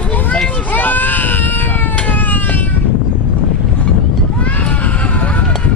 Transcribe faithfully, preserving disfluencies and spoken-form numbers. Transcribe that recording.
Lacey, stop.